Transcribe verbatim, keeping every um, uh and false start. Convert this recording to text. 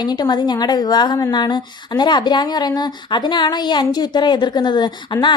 കഴിഞ്ഞിട്ട് മതി ഞങ്ങളുടെ വിവാഹം എന്നാണ്. അന്നേരം അഭിരാമി പറയുന്നത്, അതിനാണോ ഈ അഞ്ചു ഇത്ര എതിർക്കുന്നത്? എന്നാൽ.